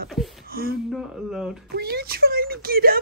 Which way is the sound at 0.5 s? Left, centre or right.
Right.